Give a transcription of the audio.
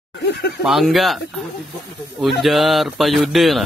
Mangga. Ujar Pak Yude nah.